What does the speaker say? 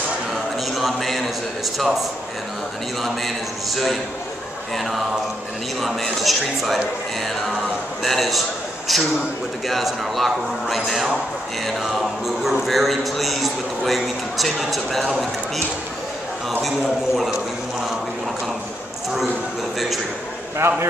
An Elon man is tough, and an Elon man is resilient, and an Elon man is a street fighter, and that is true with the guys in our locker room right now. And we're very pleased with the way we continue to battle and compete. We want more, though. We want to come through with a victory. Mountaineers.